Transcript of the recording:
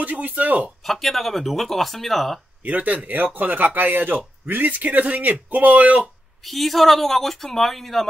지고 있어요. 밖에 나가면 녹을 것 같습니다. 이럴 땐 에어컨을 가까이 해야죠. 윌리스 캐리어 선생님 고마워요. 피서라도 가고 싶은 마음입니다만.